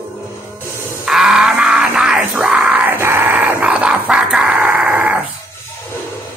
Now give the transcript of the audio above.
I'm a Night Rider, motherfuckers!